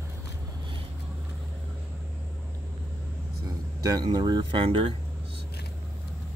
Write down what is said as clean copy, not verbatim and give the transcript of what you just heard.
There's a dent in the rear fender.